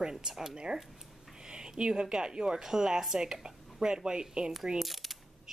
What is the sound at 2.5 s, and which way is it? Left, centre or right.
Speech, centre.